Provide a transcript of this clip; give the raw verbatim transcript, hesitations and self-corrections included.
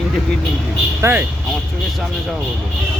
তিনটে বিল্ডিং। তাই? আমার চোখের সামনে সব হলো।